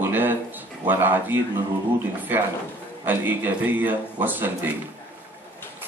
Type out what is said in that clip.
والعديد من ردود الفعل الإيجابية والسلبية.